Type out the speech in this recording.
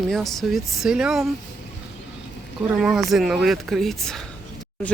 М'ясо від селян. Скоро магазин новий відкриється.